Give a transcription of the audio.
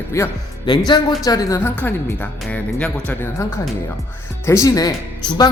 고요. 냉장고 자리는 한 칸입니다. 예, 냉장고 자리는 한 칸이에요. 대신에 주방